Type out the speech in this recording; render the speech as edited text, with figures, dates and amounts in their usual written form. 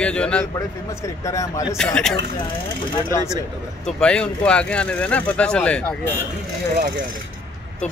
जो है ना बड़े फेमस क्रिकेटर हैं हमारे, सियालकोट से आए हैं। तो भाई उनको आगे आने देना, पता चले। थोड़ा आगे आगे। तो।